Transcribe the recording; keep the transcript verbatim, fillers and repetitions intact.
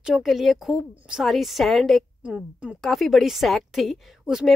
बच्चों के लिए खूब सारी सैंड, एक काफ़ी बड़ी सैक थी, उसमें।